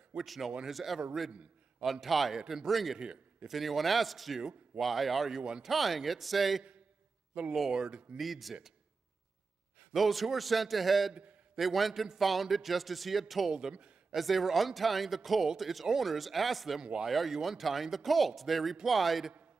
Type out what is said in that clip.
which no one has ever ridden. Untie it and bring it here. If anyone asks you, 'Why are you untying it?' say, 'The Lord needs it.' Those who were sent ahead, they went and found it just as he had told them. As they were untying the colt, its owners asked them, 'Why are you untying the colt?' They replied,